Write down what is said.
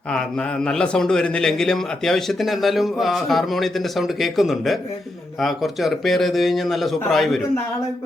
നല്ല സൗണ്ട് വരുന്നില്ലെങ്കിലും അത്യാവശ്യത്തിന് എന്തായാലും ഹാർമോണിയത്തിന്റെ സൗണ്ട് കേൾക്കുന്നുണ്ട്. കേൾക്കുന്നുണ്ട്. കുറച്ച് റിപ്പയർ ചെയ്ത് കഴിഞ്ഞാൽ നല്ല സൂപ്പറായി വരും. നാളെ.